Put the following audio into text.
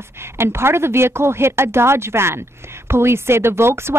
and part of the vehicle hit a Dodge van. Police say the Volkswagen